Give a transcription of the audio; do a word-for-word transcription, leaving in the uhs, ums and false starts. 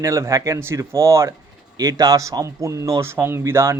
ভ্যাকেন্সির পর এটা সম্পূর্ণ সংবিধান।